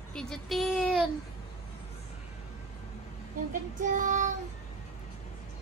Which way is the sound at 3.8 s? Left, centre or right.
Right.